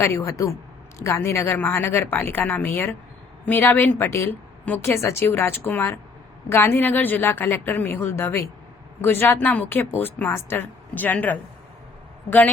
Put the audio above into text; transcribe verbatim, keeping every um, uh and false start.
કર્યું હતું. ગાંધીનગર મહાનગરપાલિકાના મેયર મીરાબેન પટેલ, મુખ્ય સચિવ રાજકુમાર, ગાંધીનગર જિલ્લા કલેક્ટર મેહુલ દવે, ગુજરાતના મુખ્ય post master general Ganesh.